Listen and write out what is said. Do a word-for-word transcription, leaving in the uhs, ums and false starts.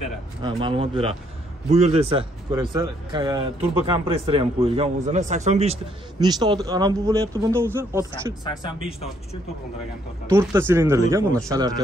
Beradi. Ha, ma'lumot beradi. Bu yerda esa ko'ryapsizlar, turbo kompressor ham qo'yilgan o'zini. Sakson besh nechta ot ana bu bo'lyapti bunda o'zi ot kuchi? Sakson beshta ot kuchi, to'rt g'ildirak ham tortadi. To'rtta silindrlik bunda солярка.